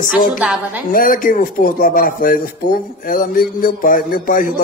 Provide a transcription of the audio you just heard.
Ajudava, né? Não era que os povos trabalhavam para eles, os povos eram amigos do meu pai. Meu pai ajudava.